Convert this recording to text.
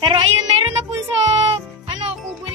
Pero ayun, meron na po sa ano, kubo.